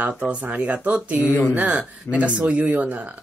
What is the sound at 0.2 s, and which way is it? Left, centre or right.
Speech, right.